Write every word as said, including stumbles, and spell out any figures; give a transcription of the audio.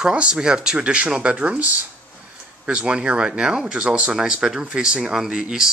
Across, we have two additional bedrooms. Here's one here right now, which is also a nice bedroom facing on the east.